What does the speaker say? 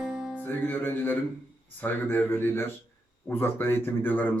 Sevgili öğrencilerim, saygıdeğer veliler, uzaktan eğitim videolarımız.